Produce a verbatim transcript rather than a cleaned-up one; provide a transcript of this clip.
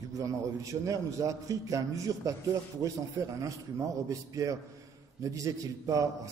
Du gouvernement révolutionnaire nous a appris qu'un usurpateur pourrait s'en faire un instrument. Robespierre ne disait-il pas en